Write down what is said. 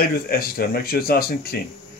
With acetone, make sure it's nice and clean.